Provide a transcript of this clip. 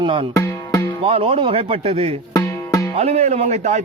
நான் வாளோடு வகைப்பட்டது. அலுவேலு மங்கை தாய்.